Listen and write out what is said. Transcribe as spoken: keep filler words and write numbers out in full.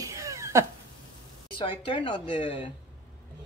So I turn on the